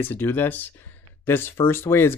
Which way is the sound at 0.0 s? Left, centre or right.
Left.